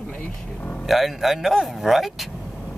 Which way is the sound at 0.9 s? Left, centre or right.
Centre.